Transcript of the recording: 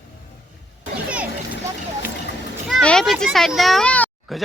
এ peachy side দাও।